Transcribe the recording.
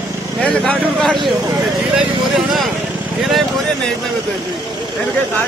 नहीं, काट काट लियो। जीरा की बोरे हो ना, जीरा की बोरे नहीं एकदम तो। इनके।